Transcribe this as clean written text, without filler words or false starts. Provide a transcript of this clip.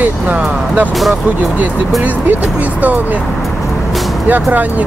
На наше правосудие в действии были избиты приставами и охранниками.